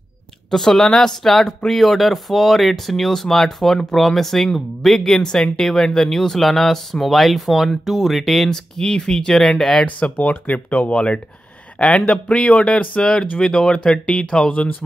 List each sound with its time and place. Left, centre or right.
0.5 s speech: centre
8.5 s speech: centre
9.9 s speech: left